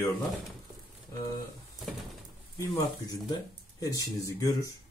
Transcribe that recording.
Diyorlar. 1000 watt gücünde her işinizi görür.